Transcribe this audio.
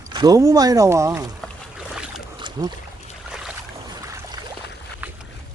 너무 많이 나와. 어?